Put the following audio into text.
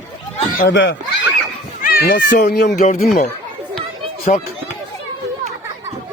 Ebe. Nasıl oynuyorum gördün mü? Çak.